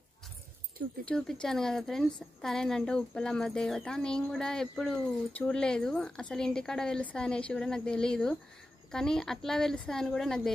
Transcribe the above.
చూపించాను కదా ఫ్రెండ్స్, తనేనంటే ఉప్పలమ్మ దేవత. నేను కూడా ఎప్పుడు చూడలేదు అసలు, ఇంటికాడ వెలుస్తా అనేసి కూడా నాకు తెలియదు, కానీ అట్లా వెలుస్తా అని కూడా నాకు తెలియదు.